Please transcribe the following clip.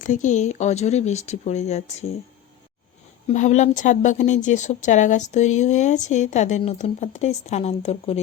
থেকে অঝোরে বৃষ্টি পড়ে যাচ্ছে। ভাবলাম ছাদ বাগানে যেসব চারাগাছ তৈরি হয়ে আছে তাদের নতুন পাত্রে স্থানান্তর করে।